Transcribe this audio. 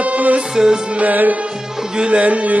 Tatlı sözler, gülen.